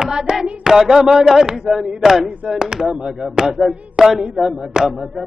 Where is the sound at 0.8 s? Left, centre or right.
Centre.